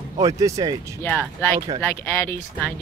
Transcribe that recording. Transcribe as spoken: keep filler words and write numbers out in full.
Oh, at this age? Yeah, like Okay. like eighties, nineties.